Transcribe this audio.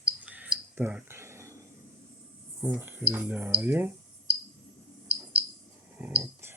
Так. Нахиляю. От.